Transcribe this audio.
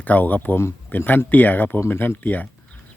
เก่าครับผมเป็นพันธุ์เตี้ยครับผมเป็นพันธุ์เตี้ย